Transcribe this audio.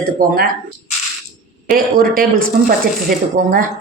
சேர்த்துக்கோங்க. ஒரு table spoon பச்சரிசி சேர்த்துக்கோங்க.